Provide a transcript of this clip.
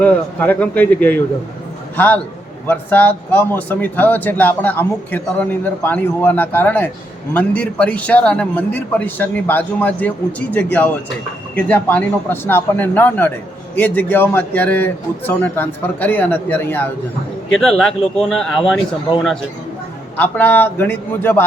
કાર્યક્રમ કઈ જગ્યાએ યોજાશે? હાલ વરસાદ કમોસમી થયો છે, એટલે આપણે અમુક ખેતરોની અંદર પાણી હોવાના કારણે મંદિર પરિસર અને મંદિર પરિસરની બાજુમાં જે ઊંચી જગ્યાઓ છે કે જ્યાં પાણીનો પ્રશ્ન આપણને ન નડે, એ જગ્યાઓમાં અત્યારે ઉત્સવને ટ્રાન્સફર કરી અને અત્યારે અહીંયા આયોજન થયું. કેટલા લાખ લોકોના આવવાની સંભાવના છે? આપણા ગણિત મુજબ.